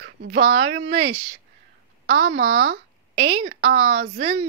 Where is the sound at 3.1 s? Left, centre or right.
Right.